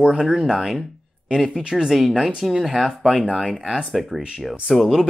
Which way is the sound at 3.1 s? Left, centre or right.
Centre.